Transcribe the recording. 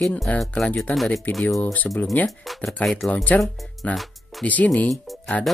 Mungkin kelanjutan dari video sebelumnya terkait launcher. Nah, di sini ada